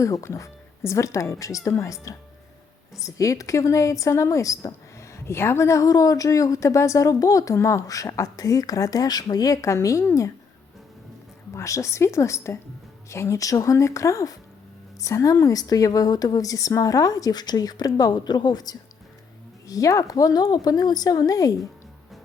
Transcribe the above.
Вигукнув, звертаючись до майстра. Звідки в неї це намисто? Я винагороджую тебе за роботу, Магуше, а ти крадеш моє каміння? Ваша світлосте, я нічого не крав. Це намисто я виготовив зі смарагдів, що їх придбав у торговців. Як воно опинилося в неї?